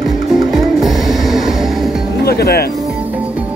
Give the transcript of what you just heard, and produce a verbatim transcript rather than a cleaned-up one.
Look at that.